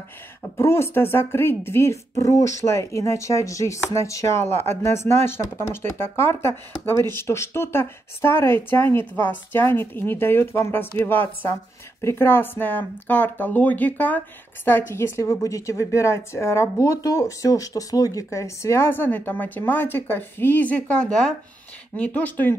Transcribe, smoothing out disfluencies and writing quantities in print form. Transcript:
Просто закрыть дверь в прошлое и начать жизнь сначала. Однозначно, потому что эта карта говорит, что что-то старое тянет вас, тянет и не дает вам развиваться. Прекрасная карта логика. Кстати, если вы будете выбирать работу, все, что с логикой связано, это математика, физика, да, не то, что